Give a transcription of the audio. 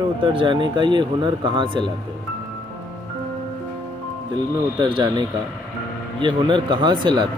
उतर जाने का ये हुनर कहाँ से लाते हो? दिल में उतर जाने का ये हुनर कहाँ से लाते?